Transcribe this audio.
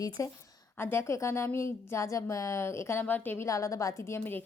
দিয়েছে। আর দেখো এখানে আমি যা যা এখানে আবার টেবিল আলাদা বাতি দিয়ে আমি রেখে।